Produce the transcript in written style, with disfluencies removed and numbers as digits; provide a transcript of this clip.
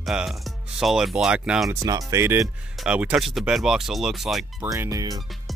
solid black now and it's not faded. We touched the bed box, so it looks like brand new.